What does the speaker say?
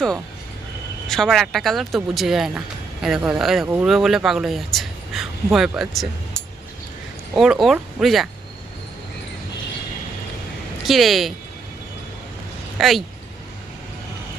তো সবার একটা কালার তো বুঝে যায় না। এই দেখো, এই দেখো, উড়বে বলে পাগল হয়ে যাচ্ছে, ভয় পাচ্ছে। ওর ওর উড়ে যা। কি রে, এই।